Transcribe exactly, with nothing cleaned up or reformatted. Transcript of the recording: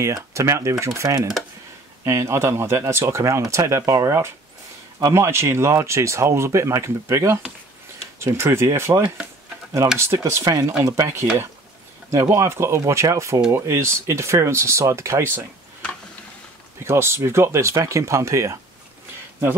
Here to mount the original fan in, and I don't like that. That's got to come out. I'm going to take that bar out. I might actually enlarge these holes a bit, make them a bit bigger to improve the airflow, and I can stick this fan on the back here. Now what I've got to watch out for is interference inside the casing, because we've got this vacuum pump here. Now as